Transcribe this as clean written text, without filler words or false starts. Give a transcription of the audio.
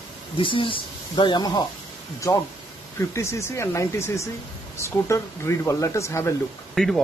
This is the Yamaha Jog 50cc and 90cc scooter reed valve. Let us have a look. Reed valve.